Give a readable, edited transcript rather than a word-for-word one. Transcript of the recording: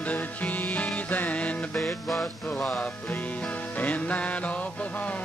The cheese and the bed was full of fleas in that awful.